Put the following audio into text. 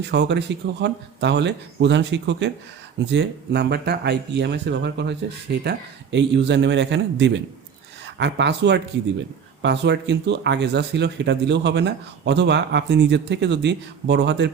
সহকারী শিক্ষক হন তাহলে প্রধান শিক্ষকের যে নাম্বারটা আইপিএমএসে ব্যবহার করা হয়েছে সেটা এই ইউজার নেমের এখানে দিবেন। আর পাসওয়ার্ড কি দিবেন? পাসওয়ার্ড কিন্তু আগে যা ছিল সেটা দিলেও হবে না, অথবা আপনি নিজের থেকে যদি বড় হাতের